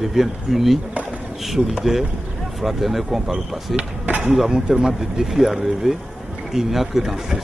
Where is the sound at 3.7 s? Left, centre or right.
Right.